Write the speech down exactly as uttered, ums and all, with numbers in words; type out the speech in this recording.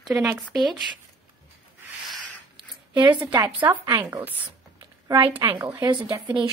To the next page. Here is the types of angles. Right angle. Here's the definition.